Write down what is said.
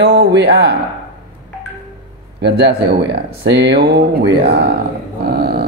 COWA. Kerja COWA. COWA.